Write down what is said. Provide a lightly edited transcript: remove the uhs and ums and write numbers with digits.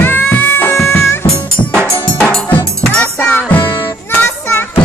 Nossa, nossa.